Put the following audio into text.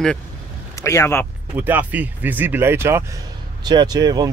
Ea va putea fi vizibilă aici, ceea ce vom